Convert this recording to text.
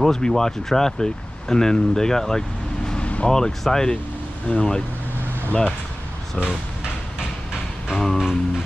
Supposed to be watching traffic, and then they got like all excited and like left. So.